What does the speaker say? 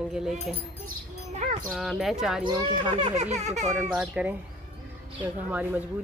लेकिन मैं चाह रही हूँ कि हम जो है ईद के फ़ौरन बाद करें, क्योंकि हमारी मजबूरी।